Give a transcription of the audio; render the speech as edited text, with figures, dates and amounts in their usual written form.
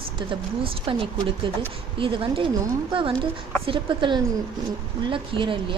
சிஸ்டத்தை பூஸ்ட் பண்ணி கொடுக்குது. இது வந்து ரொம்ப வந்து சிறப்புகள் உள்ள கீரை இல்லையா?